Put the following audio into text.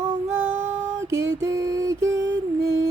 되겠네.